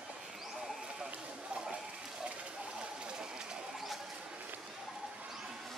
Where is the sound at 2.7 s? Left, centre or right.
Right.